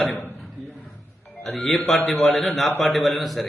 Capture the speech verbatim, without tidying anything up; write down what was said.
అది ఏ పార్టీ వాళ్ళైనా, నా పార్టీ వాళ్ళైనా సరే.